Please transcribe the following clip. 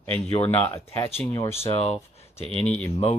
And you're not attaching yourself to any emotion.